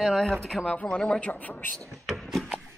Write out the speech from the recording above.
And I have to come out from under my truck first.